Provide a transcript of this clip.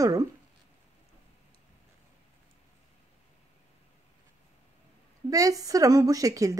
Ve sıramı bu şekilde.